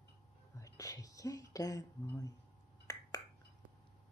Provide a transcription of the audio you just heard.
Wat zit jij daar mooi.